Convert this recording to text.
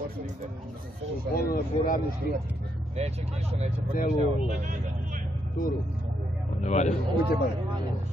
Ponovo po Radnički Neće kiša, neće celu turu. Ne valja.